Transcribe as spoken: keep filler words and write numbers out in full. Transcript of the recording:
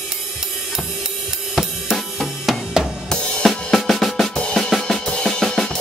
(no speech)